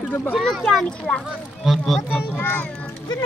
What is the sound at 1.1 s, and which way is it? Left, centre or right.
Speech, centre.